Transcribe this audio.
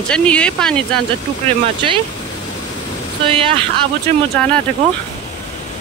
हुन्छ नि, यही पानी जान्छ टुक्रेमा चाहिँ। सो यहाँ अब चाहिँ म जान आँटेको।